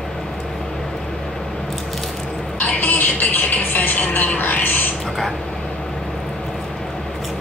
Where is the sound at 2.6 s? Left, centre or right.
Left.